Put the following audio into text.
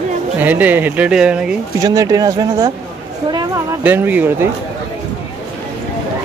হেঁটে হেঁটে হেঁটে যাবে নাকি? পিছন দিয়ে ট্রেন আসবে না তা? ট্রেন কি করে তুই?